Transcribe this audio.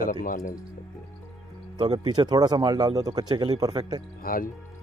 माल नहीं। तो अगर पीछे थोड़ा सा माल डाल दो तो कच्चे के लिए परफेक्ट है। हाँ जी।